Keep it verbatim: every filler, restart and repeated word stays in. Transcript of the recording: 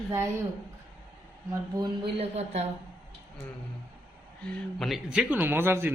যাই হোক, আমার বোন বললে কথা। মানে যে কোনো মজার জিনিস।